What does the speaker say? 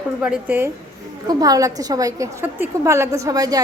বাড়িতে খুব ভালো লাগছে সবাইকে, সত্যি খুব ভালো লাগছে সবাই।